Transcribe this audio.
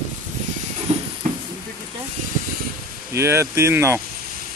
ये है 3-9।